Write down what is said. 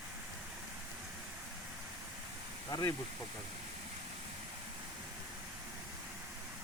Та рибу ж покажи.